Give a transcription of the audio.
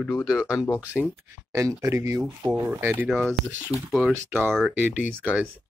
Do the unboxing and review for Adidas Superstar 80s, guys.